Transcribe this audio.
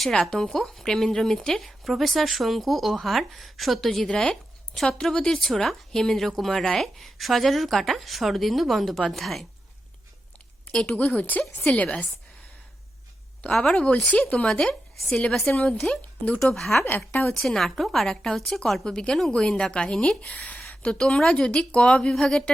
আতঙ্ক প্রেমেন্দ্র মিত্রের, প্রফেসর শঙ্কু ও হার সত্যজিৎ রায়ের, ছত্রপতির ছোড়া হেমেন্দ্র কুমার রায়ের, সজারুর কাঁটা শরদিন্দু বন্দ্যোপাধ্যায়। এটুকুই হচ্ছে সিলেবাস। তো আবারও বলছি, তোমাদের সিলেবাসের মধ্যে দুটো ভাগ, একটা হচ্ছে নাটক আর একটা হচ্ছে কল্পবিজ্ঞান ও গোয়েন্দা কাহিনীর। তো তোমরা যদি ক বিভাগেরটা